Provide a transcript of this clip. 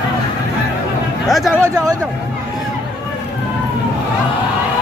Watch out, watch out, watch out.